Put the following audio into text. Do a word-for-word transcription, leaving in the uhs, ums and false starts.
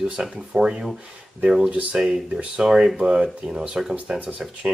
Do something for you, they will just say they're sorry, but you know, circumstances have changed.